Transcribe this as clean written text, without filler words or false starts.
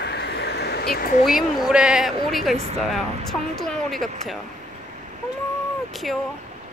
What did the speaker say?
이 고인 물에 오리가 있어요. 청둥오리 같아요. 어머, 귀여워.